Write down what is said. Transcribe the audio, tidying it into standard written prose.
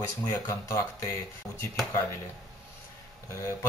Восьмые контакты UTP кабеля.